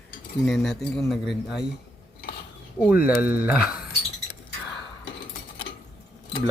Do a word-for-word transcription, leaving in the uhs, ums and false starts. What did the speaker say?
Tingnan natin kung nag-red eye. Ulala.